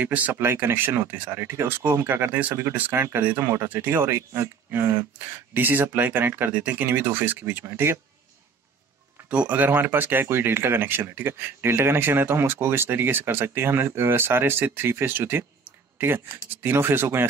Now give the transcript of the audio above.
Phase supply connection होते हैं सारे, ठीक है। उसको हम क्या करते हैं, सभी को डिस्कनेक्ट कर देते हैं मोटर से, ठीक है, और एक DC supply connect कर देते हैं किन्हीं भी दो फेज़ के बीच में, ठीक है। तो अगर हमारे पास क्या है, कोई डेल्टा कनेक्शन है, ठीक है, डेल्टा कनेक्शन है तो हम उसको इस तरीके से कर सकते हैं। हमने सारे से थ्री फेज जो थे, ठीक है, तीनों फेज़ों को।